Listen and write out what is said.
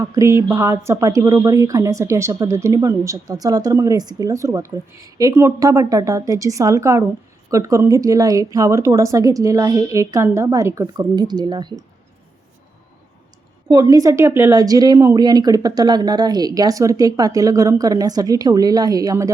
भाकरी, भात, चपातीबरोबर ही खाण्यासाठी अशा पद्धतीने बनवू शकता. चला तर मग रेसिपीला सुरुवात करूया. एक मोठा बटाटा त्याची साल काढून कट करून घेतलेला आहे. फ्लावर थोडासा घेतलेला आहे. एक कांदा बारीक कट करून घेतलेला आहे. फोडणीसाठी आपल्याला जिरे, मोहरी आणि कढीपत्ता लागणार आहे. गॅसवरती एक पातेलं गरम करण्यासाठी ठेवलेलं आहे. यामध्ये.